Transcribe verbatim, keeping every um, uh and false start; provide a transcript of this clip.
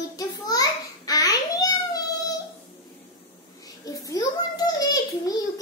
Beautiful and yummy. If you want to eat me, you